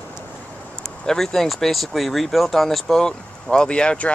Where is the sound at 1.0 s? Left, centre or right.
Centre.